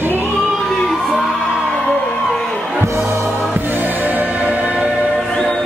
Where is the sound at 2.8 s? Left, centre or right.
Right.